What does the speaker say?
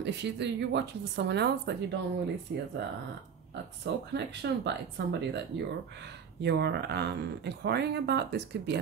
If you're watching for someone else that you don't really see as a soul connection, but it's somebody that you're inquiring about, this could be.